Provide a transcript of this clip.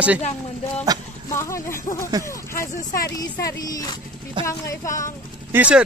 मोजां मोनदों, मा होनो हाजो सारि सारि बिफां लाइफां। इसोर।